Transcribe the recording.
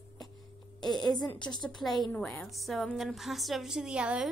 It isn't just a plain whale. So I'm going to pass it over to the yellows.